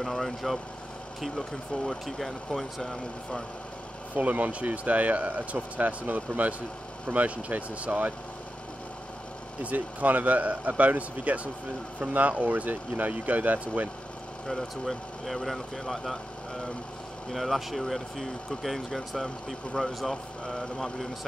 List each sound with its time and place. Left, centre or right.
0.0 s speech: centre
2.0 s speech: centre
4.1 s speech: right
9.6 s speech: right
14.5 s speech: centre
17.3 s speech: centre